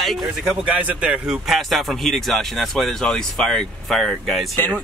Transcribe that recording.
There's a couple guys up there who passed out from heat exhaustion. That's why there's all these fire guys here.